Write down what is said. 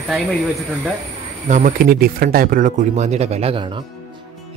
Time എഴുതി വെച്ചിട്ടുണ്ട്. നമുക്കിനി ഡിഫറെൻറ്റ് ടൈപ്പിലുള്ള കുഴിമന്തിയുടെ വില കാണാം.